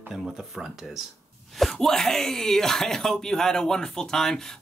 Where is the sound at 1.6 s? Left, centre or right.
Centre.